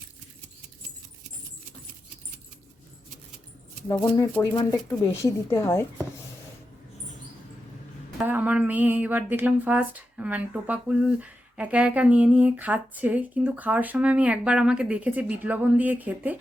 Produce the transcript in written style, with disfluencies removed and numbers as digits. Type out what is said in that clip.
লবণের পরিমাণটা একটু বেশি দিতে হয়। আমার মেয়ে এবার দেখলাম ফার্স্ট মানে টোপাকুল একা একা নিয়ে নিয়ে খাচ্ছে, কিন্তু খাওয়ার সময় আমি একবার আমাকে দেখেছি বিট লবণ দিয়ে খেতে।